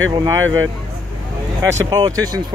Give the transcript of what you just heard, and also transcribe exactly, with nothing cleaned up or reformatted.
People know that that's the politicians'